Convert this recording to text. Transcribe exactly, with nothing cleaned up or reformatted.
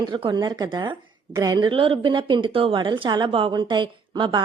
కొన్నారు కదా, గ్రైండర్లో రుబ్బిన పిండితో వడలు చాలా బాగుంటాయి. మా.